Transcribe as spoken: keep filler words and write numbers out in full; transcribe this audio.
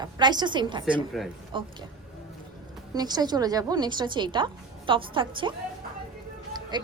প্রাইসটা সেম থাকছে। Same price. ওকে, নেক্সটটাই চলে যাব। নেক্সট আছে এটা, টপস থাকছে।